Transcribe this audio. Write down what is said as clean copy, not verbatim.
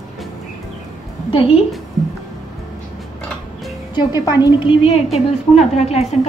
दही जो कि पानी निकली हुई है, 1 टेबलस्पून अदरक लहसुन का।